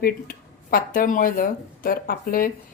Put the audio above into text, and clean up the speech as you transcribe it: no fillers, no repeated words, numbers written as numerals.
पीठ पातळ मळलं तर आपले.